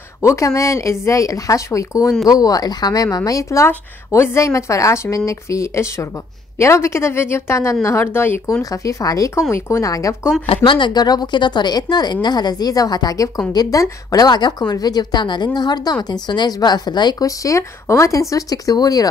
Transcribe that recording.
وكمان إزاي الحشو يكون جوه الحمامة ما يطلعش، وازاي ما تفرقعش منك في الشوربة. يا رب كده الفيديو بتاعنا النهارده يكون خفيف عليكم ويكون عجبكم. أتمنى تجربوا كده طريقتنا لأنها لذيذة وهتعجبكم جدا. ولو عجبكم الفيديو بتاعنا للنهاردة ما تنسوناش بقى في ال like وال share، وما تنسوش تكتبوا لي.